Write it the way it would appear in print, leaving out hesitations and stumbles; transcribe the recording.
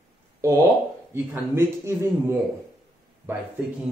Or you can make even more by taking